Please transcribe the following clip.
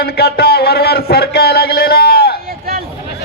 काटा वरवर सरकाय लागलेला.